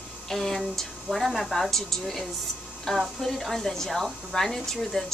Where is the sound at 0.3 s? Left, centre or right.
Centre.